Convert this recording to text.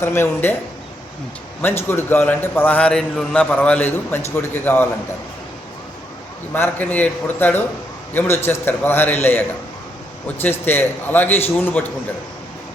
మాత్రమే ఉండే మంచి కొడుకు కావాలంటే 16 ఏళ్ళు ఉన్నా పర్వాలేదు, మంచి కొడుకే కావాలంటారు. ఈ మార్కండేయుడు పుడతాడు, యముడు వచ్చేస్తాడు 16 ఏళ్ళు అయ్యాక. వచ్చేస్తే అలాగే శివుణ్ణి పట్టుకుంటాడు.